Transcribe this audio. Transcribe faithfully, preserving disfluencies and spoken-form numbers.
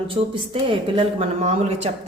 చూపిస్తే పిల్లలకి మనం మామూలుగా చెప్తాం.